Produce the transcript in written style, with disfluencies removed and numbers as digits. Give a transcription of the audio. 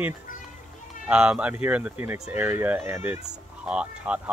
I'm here in the Phoenix area and it's hot, hot, hot.